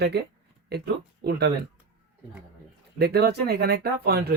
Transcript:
এটাকে একটু উল্টাবেন, দেখতে পাচ্ছেন এখানে একটা পয়েন্ট।